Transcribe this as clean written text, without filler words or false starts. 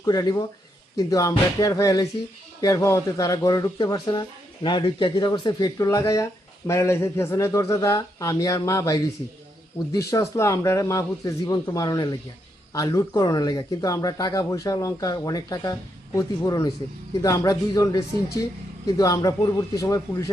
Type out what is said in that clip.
করে নিব, কিন্তু আমরা টের পাইয়া লাইছি। টের পাওয়াতে তারা ঘরে ঢুকতে পারছে না, না ঢুকিয়া কিতা করছে, পেট্রোল লাগাইয়া মারা লাইছে পেছনে দরজা দা। আমি আর মা বাইরেছি। উদ্দেশ্য আসলো আমরা মা পুত্রের জীবন তো মারণের লাগিয়া আর লুট করণের লাগিয়া, কিন্তু আমরা টাকা পয়সা লঙ্কা অনেক টাকা ক্ষতিপূরণ হয়েছে, কিন্তু আমরা দুইজন চিনছি, কিন্তু আমরা পরবর্তী সময় পুলিশের।